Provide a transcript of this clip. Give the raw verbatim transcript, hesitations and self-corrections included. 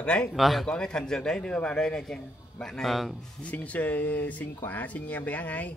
Đấy, Vâng. có cái thần dược đấy đưa vào đây này bạn này Vâng. sinh sinh quả, sinh em bé ngay.